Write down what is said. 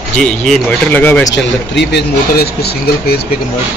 जी, ये इन्वर्टर लगा हुआ है इसके अंदर। 3 फेज मोटर है, इसको सिंगल फेज पे कन्वर्ट।